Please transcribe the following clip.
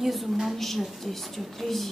Внизу манжет здесь идет резина.